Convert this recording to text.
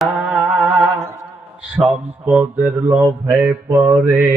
সম্পদের লোভে পড়ে।